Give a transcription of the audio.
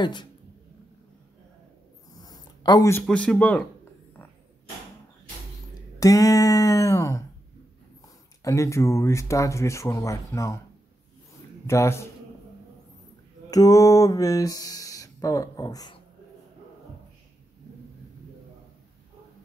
How is possible? Damn! I need to restart this phone right now. Just do this power off.